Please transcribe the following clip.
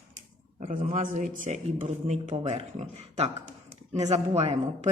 Розмазується і бруднить поверхню. Так, не забуваємо.